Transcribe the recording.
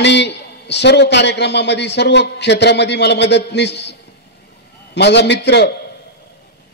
आणि सर्व कार्यक्रमामध्ये, सर्व क्षेत्रामध्ये मला मदतनीस माझा मित्र.